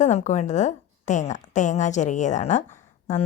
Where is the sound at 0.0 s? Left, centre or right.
Left.